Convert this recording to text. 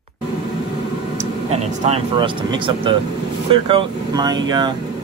And it's time for us to mix up the clear coat. My